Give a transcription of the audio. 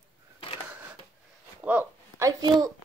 Well, I feel